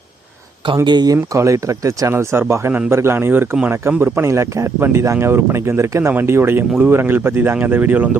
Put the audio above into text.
காங்கேயம் காலை tractor channel சார்பாக நண்பர்கள் அனைவருக்கும் வணக்கம். விற்பனையில் கேட் வண்டி தாங்க விற்பனைக்கு வந்திருக்கு. இந்த வண்டியுடைய முழு விவரங்கள் பற்றி தாங்க இந்த வீடியோவில் வந்து.